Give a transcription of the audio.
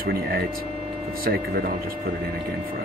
28. For the sake of it, I'll just put it in again for